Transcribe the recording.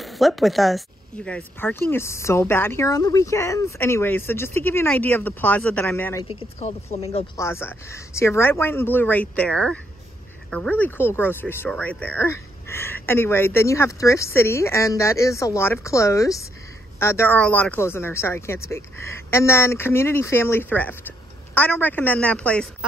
Flip with us. You guys, parking is so bad here on the weekends. Anyway, so just to give you an idea of the plaza that I'm in, I think it's called the Flamingo Plaza. So you have red, white, and blue right there. A really cool grocery store right there. Anyway, then you have Thrift City, and that is a lot of clothes. There are a lot of clothes in there. Sorry, I can't speak. And then Community Family Thrift. I don't recommend that place.